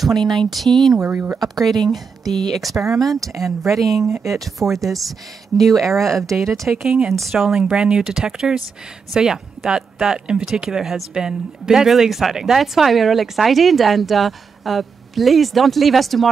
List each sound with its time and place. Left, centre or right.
0.2 s speech: centre
1.1 s speech: right
1.4 s speech: centre
6.7 s speech: centre
7.1 s speech: centre